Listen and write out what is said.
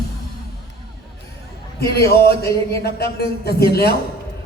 พี่ลีโอใจเย็นๆนะแป๊บนึงจะเสร็จแล้ว